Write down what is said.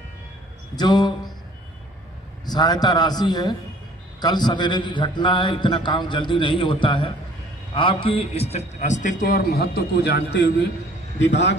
जो सहायता राशि है, कल सवेरे की घटना है, इतना काम जल्दी नहीं होता है। आपकी अस्तित्व और महत्व को जानते हुए विभाग।